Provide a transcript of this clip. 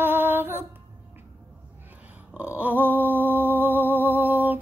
All.